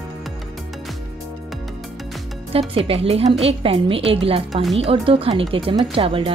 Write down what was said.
सबसे पहले हम एक पैन में एक गिलास पानी और 2 खाने के चम्मच चावल डाल।